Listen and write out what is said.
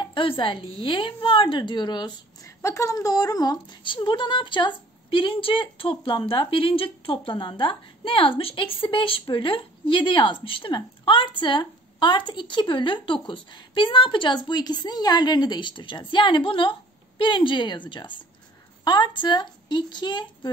Özelliği vardır diyoruz. Bakalım doğru mu? Şimdi burada ne yapacağız? Birinci toplamda, birinci toplananda ne yazmış? Eksi 5 bölü 7 yazmış değil mi? Artı 2 bölü 9. Biz ne yapacağız? Bu ikisinin yerlerini değiştireceğiz. Yani bunu birinciye yazacağız. Artı 2